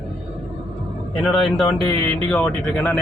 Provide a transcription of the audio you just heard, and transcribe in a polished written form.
என்னடா இந்த வண்டி இண்டிகோ ஓட்டிகிட்டு இருக்கேன்னா,